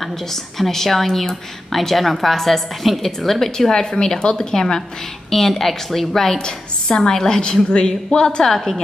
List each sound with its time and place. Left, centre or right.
0.0 s a woman's voice: centre
6.3 s a woman's voice: centre
8.5 s a woman's voice: centre